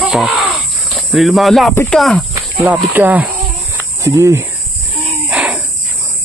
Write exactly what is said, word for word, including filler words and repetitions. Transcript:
Pa. Lapit ka! Lapit ka. Sige.